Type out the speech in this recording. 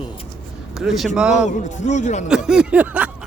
그렇지만 그렇게 두려워질 않는 것 같아.